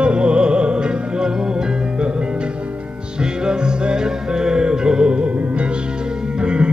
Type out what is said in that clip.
はどうか知らせてほしい。